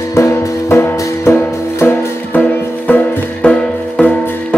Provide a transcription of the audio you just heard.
(no speech)